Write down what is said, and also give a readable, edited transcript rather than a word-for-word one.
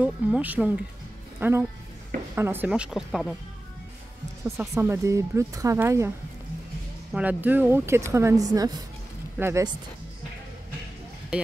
Manche longue. Ah non. Ah non, c'est manche courte, pardon. Ça ressemble à des bleus de travail. Voilà, 2,99 € la veste.